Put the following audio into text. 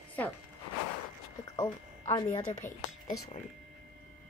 So, look over on the other page, this one.